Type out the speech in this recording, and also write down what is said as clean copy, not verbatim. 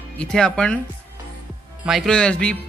इथे आपण micro USB.